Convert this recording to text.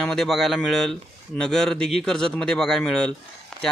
बघायला मिळेल, नगर दिघी कर्जतमध्ये बघायला मिळेल.